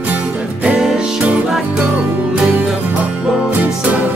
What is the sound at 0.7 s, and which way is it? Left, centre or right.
Music, centre.